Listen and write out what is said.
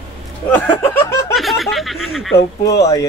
10, ayan.